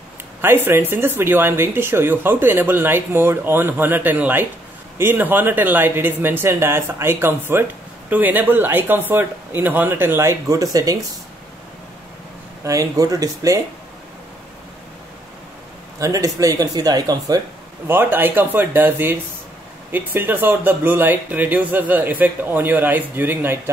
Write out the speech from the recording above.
Hi friends, in this video I am going to show you how to enable night mode on Honor 10 Lite. In Honor 10 Lite it is mentioned as eye comfort. To enable eye comfort in Honor 10 Lite, go to settings and go to display. Under display you can see the eye comfort. What eye comfort does is it filters out the blue light, reduces the effect on your eyes during night time.